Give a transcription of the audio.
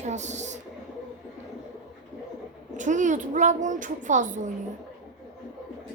İmkansız. Çünkü YouTuber'lar bu oyunu çok fazla oynuyor.